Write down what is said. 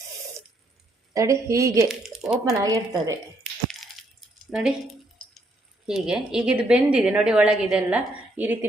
ನೋಡಿ, ಹೀಗೆ ಓಪನ್ ಆಗಿರ್ತದೆ ನೋಡಿ ಹೀಗೆ. ಈಗ ಇದು ಬೆಂದಿದೆ ನೋಡಿ, ಒಳಗಿದೆಲ್ಲ ಈ ರೀತಿ.